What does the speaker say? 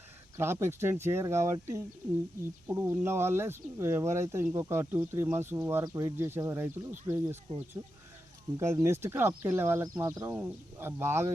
Crop extend చేయరు కాబట్టి ఇప్పుడు ఉన్న వాళ్ళే ఎవరైతే ఇంకొక 2-3 మంత్స్ వరకు వెయిట్ చేసే రైతులు స్ప్రే చేసుకోవచ్చు. ఇంకా నెక్స్ట్ క్రాప్కి వెళ్ళే వాళ్ళకి మాత్రం బాగా.